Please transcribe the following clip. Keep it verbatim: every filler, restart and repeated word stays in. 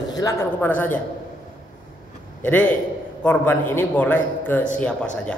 Silakan kemana saja. Jadi korban ini boleh ke siapa saja.